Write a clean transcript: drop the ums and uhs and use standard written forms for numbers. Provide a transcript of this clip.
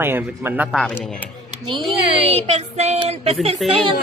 มันหน้าตาเป็นยังไง นี่เป็นเส้นเป็นเส้นเส้น